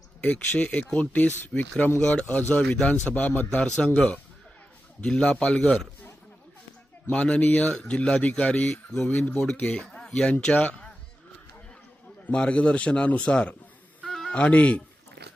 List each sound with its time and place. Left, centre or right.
0.2 s speech: left
2.6 s a man's voice: centre
5.0 s a man's voice: centre
7.1 s speech: centre
9.6 s a man's voice: centre
12.3 s a man's voice: centre
14.0 s music: centre
14.3 s speech: centre